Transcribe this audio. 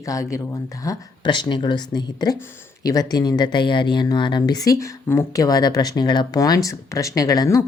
ಆಗಿರುವಂತಹ ಪ್ರಶ್ನೆಗಳು ಸ್ನೇಹಿತರೆ. ಇವತ್ತಿನಿಂದ ತಯಾರಿಯನ್ನು ಆರಂಭಿಸಿ. ಮುಖ್ಯವಾದ ಪ್ರಶ್ನೆಗಳ ಪಾಯಿಂಟ್ಸ್ ಪ್ರಶ್ನೆಗಳನ್ನು.